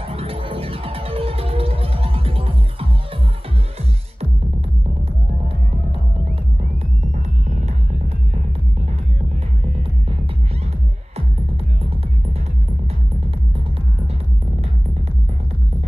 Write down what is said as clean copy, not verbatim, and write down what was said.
(no speech)